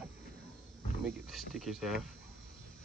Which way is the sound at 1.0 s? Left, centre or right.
Centre.